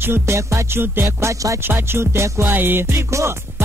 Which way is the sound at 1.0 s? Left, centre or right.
Right.